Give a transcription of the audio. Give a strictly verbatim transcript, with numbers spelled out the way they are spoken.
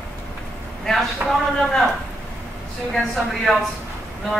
Now she said, oh, no, no, no. Sue against somebody else. Miller.